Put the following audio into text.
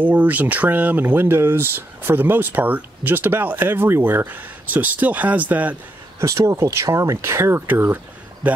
Doors and trim and windows for the most part, just about everywhere. So it still has that historical charm and character that